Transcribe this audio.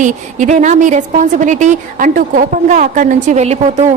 ఇదేనా మీ రెస్పాన్సిబిలిటీ అంటూ కోపంగా అక్కడి నుంచి వెళ్ళిపోతూ.